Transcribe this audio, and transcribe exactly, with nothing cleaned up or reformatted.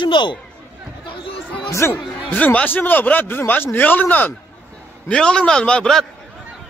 Mınaw. Biziń biziń mashina mınaw, брат, biziń mashina. Ne qıldıń mınanı? Ne qıldıń mınanı, брат?